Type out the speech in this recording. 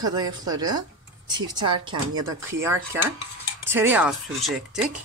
Kadayıfları tifterken ya da kıyarken tereyağı sürecektik.